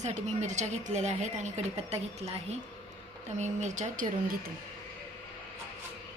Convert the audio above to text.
साठी मी मिरच्या घेतलेल्या आहेत आणि कढीपत्ता घेतला आहे. तर मी मिरच्या चिरून घेते.